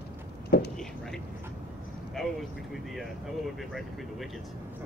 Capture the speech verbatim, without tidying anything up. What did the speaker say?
Yeah, right. That one was between the uh, that one would be right between the wickets.